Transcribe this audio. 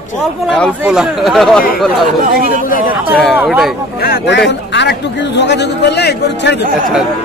অল্প লাভ, অল্প লাভ। হ্যাঁ, ওটাই ওটাই। আর একটু কিছু যোগাযোগ করলে এই গরু ছেড়ে দেবে। আচ্ছা।